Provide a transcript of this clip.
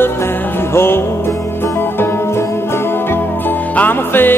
Now you hold. I'm a